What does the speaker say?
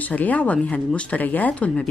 المشاريع ومهن المشتريات والمبيعات.